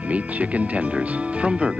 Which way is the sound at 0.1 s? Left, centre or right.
Right.